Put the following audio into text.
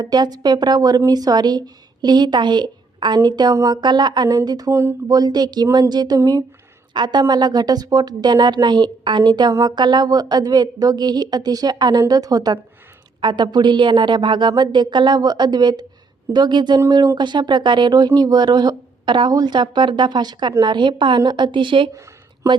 त्याच पेपरावर मी सॉरी लिहित आहे. आणि तेव्हा कला आनंदित होऊन बोलते की म्हणजे तुम्ही आता मला घटस्फोट देणार नाही. आणि तेव्हा कला व अद्वैत दोघेही अतिशय आनंदित होतात. आता पुढील येणाऱ्या भागामध्ये कला व अद्वैत दोघेजण मिळून कशा प्रकारे रोहिणी व राहुलचा पर्दाफाश करणार हे पाहणं अतिशय.